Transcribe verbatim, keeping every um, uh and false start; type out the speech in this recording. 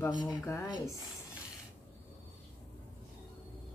Bango guys.